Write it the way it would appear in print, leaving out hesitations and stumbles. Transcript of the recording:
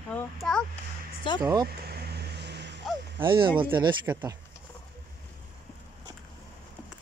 Stop. Stop. Ahí na volteareshkata.